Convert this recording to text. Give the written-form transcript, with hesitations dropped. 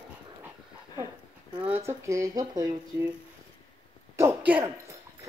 Oh, it's okay. He'll play with you. Go get him!